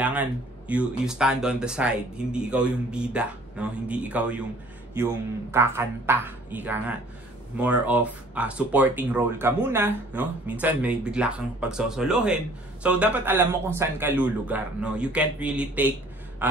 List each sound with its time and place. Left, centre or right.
0.0 s speech: centre